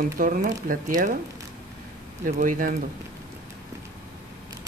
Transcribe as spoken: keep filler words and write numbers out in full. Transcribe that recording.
Contorno plateado le voy dando.